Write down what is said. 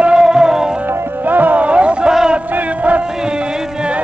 तो सच भतीजे।